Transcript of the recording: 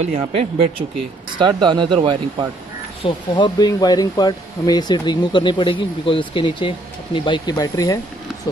यहाँ पे बैठ चुकी है। Start the another wiring part. So for doing wiring part हमें ये सीट रिमूव करनी पड़ेगी because इसके नीचे अपनी बाइक की बैटरी है। सो।